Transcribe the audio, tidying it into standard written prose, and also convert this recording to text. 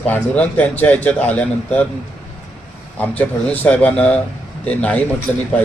पांडुरंग त्यांच्या ह्याच्यात आल्यानंतर आमच्या फडणवीस साहेबांना ते नाही म्हटलं नाही पाहिजे.